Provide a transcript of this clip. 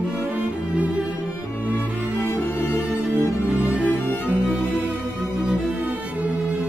(no speech)